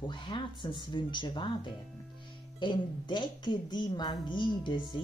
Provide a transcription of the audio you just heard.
Wo Herzenswünsche wahr werden. Entdecke die Magie des